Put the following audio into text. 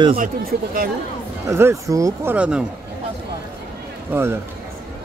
Mas tu não chupa caju? Às vezes chupa, ora não. Olha.